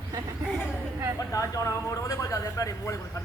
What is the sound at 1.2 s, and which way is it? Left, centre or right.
A man's voice, left.